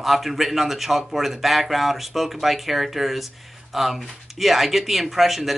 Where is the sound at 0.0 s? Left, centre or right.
Centre.